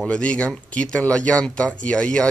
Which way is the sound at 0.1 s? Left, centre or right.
Centre.